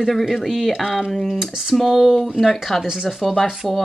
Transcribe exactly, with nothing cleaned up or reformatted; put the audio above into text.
With a really um, small note card. This is a four by four.